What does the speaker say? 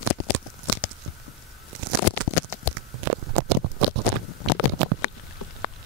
(no speech)